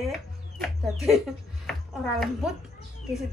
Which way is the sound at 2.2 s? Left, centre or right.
Centre.